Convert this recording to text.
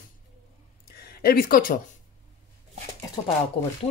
El bizcocho. Esto para la cobertura.